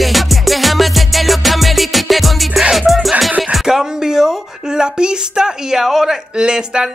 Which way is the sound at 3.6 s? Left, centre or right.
Centre.